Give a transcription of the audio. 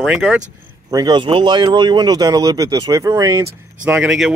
Rainguards. Rainguards will allow you to roll your windows down a little bit this way. If it rains, it's not going to get